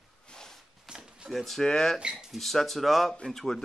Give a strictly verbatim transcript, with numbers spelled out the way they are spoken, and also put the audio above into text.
That's it. He sets it up into a